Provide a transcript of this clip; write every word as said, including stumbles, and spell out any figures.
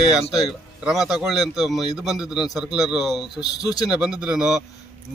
ಅಂತ ಕ್ರಮ ತಗೊಳ್ಳಿ ಅಂತ ಮ- ಇದು ಬಂದಿದ್ರು, ಸರ್ಕ್ಯುಲರ್ ಸೂಚನೆ ಬಂದಿದ್ರು.